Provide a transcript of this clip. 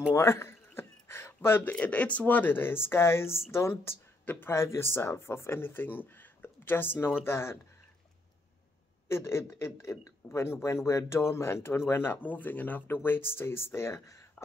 More. But it's what it is, guys. Don't deprive yourself of anything. Just know that when we're dormant, when we're not moving enough, the weight stays there.